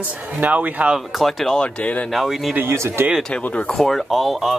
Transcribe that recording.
Now we have collected all our data. Now we need to use a data table to record all of